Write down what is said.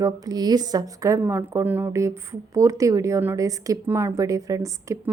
Please subscribe ಮಾಡ್ಕೊಂಡು ನೋಡಿ, ಪೂರ್ತಿ ವಿಡಿಯೋ ನೋಡಿ, ಸ್ಕಿಪ್ ಮಾಡಬೇಡಿ ಫ್ರೆಂಡ್ಸ್, ಸ್ಕಿಪ್.